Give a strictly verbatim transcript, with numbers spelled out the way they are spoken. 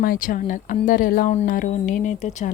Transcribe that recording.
My channel. అందరు ఎలా ఉన్నారు? నేనైతే చాలా.